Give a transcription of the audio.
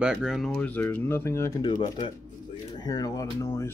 Background noise, there's nothing I can do about that. You're hearing a lot of noise.